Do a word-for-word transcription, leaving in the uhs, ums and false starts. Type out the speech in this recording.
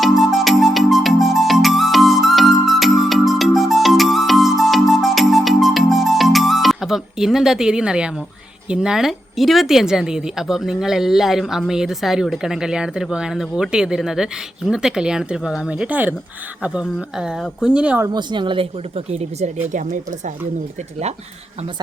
അപ്പം ഇന്നെന്താ തീയതി എന്നറിയാമോ? ഇന്നാണ് ഇരുപത്തിയഞ്ചാം തീയതി. അപ്പം നിങ്ങളെല്ലാവരും അമ്മ ഏത് സാരി ഉടുക്കണം കല്യാണത്തിന് പോകാനെന്ന് വോട്ട് ചെയ്തിരുന്നത് ഇന്നത്തെ കല്യാണത്തിന് പോകാൻ വേണ്ടിയിട്ടായിരുന്നു. അപ്പം ആ, കുഞ്ഞിനെ ഓൾമോസ്റ്റ് ഞങ്ങളത് ഉടുപ്പൊക്കെ ഇടിപ്പിച്ച് റെഡിയാക്കി. അമ്മ ഇപ്പോൾ സാരി ഒന്നും ഉടുത്തിട്ടില്ല. അമ്മ.